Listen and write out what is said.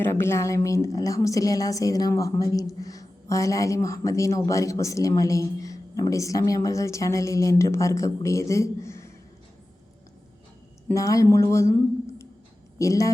ரபில் ஆலமீன். அல்லாஹும்ம ஸல்லி அலா சையிதினா முஹம்மதீன் வஅலா அலி முஹம்மதீன் வபாரிக் வஸல்லிம் அலைஹி. நம்முடைய இஸ்லாமிய அமல்கள் சேனலில் என்று பார்க்கக்கூடியது நாள் முழுவதும் எல்லா.